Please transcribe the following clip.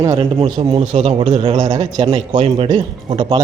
2-3 show 3 show தான் ஓடுது ரெகுலராக. சென்னை, கோயம்பேடு போன்ற பல.